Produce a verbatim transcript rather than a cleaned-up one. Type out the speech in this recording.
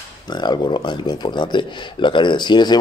Algo, algo importante, la calidad. Si recibimos